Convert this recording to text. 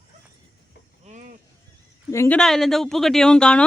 எங்கடா இதுல இந்த உப்பு கட்டியவும் காணோம்.